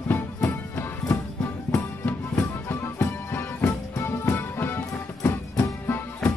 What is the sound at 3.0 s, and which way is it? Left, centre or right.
Music, left.